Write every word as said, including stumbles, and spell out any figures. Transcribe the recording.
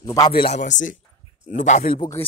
Nou pa vle l avanse, nou pa vle l pwogrese.